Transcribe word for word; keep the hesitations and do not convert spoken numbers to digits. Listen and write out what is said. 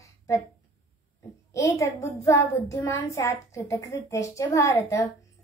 एतद् बुद्ध्वा बुद्धिमान् स्यात् कृतकृत्यश्च भारत।